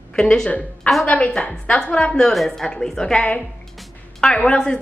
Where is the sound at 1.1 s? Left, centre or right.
Left.